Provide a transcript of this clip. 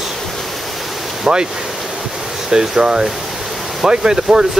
Mike stays dry. Mike made the poor decision.